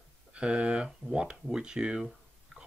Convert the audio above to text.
What would you